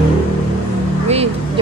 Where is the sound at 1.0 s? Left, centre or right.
Centre.